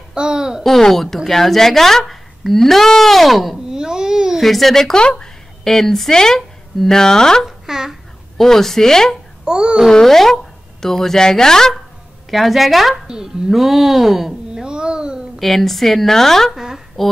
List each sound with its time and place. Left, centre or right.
0.1 s speech: centre
0.7 s a woman's voice: centre
3.6 s babbling: centre
4.4 s a woman's voice: centre
7.4 s speech: centre
8.4 s speech: centre
9.4 s a child's voice: centre
9.8 s speech: centre
12.3 s a woman's voice: centre
13.0 s speech: centre
14.5 s a sound: centre
15.3 s a woman's voice: centre
16.5 s a woman's voice: centre